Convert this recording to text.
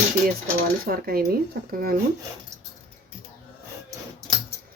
తీసుకోవాలి సొరకాయని చక్కగాను.